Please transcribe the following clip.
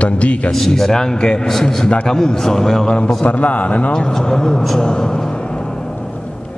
Antica, si anche da Camuso, vogliamo fare un po' parlare, no? Camuso.